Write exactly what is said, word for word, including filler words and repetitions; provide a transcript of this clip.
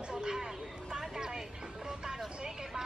សួរថាតើការអីព្រោះតែរុស្ស៊ីគេបាន។